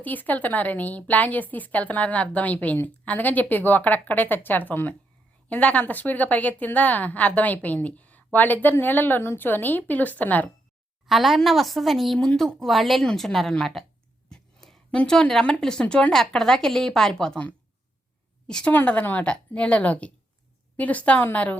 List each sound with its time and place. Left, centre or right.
0.0 s a woman's voice: left
11.0 s a woman's voice: centre
14.3 s a sound: centre
14.9 s a woman's voice: centre
18.4 s a woman's voice: centre
18.7 s a woman's voice: left